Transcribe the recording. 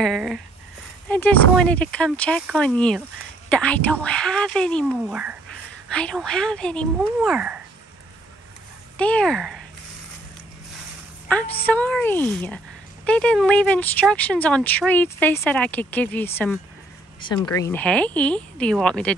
I just wanted to come check on you. I don't have any more. I don't have any more. There. I'm sorry. They didn't leave instructions on treats. They said I could give you some green hay. Do you want me to